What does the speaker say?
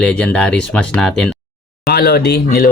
Legendary Smash natin. Mga Lodi, nilo.